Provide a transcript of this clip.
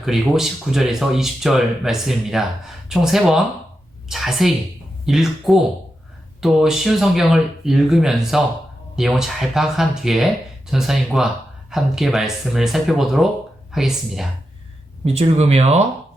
그리고 19절에서 20절 말씀입니다. 총 3번 자세히 읽고 또 쉬운 성경을 읽으면서 내용을 잘 파악한 뒤에 전사님과 함께 말씀을 살펴보도록 하겠습니다. 밑줄 그으며.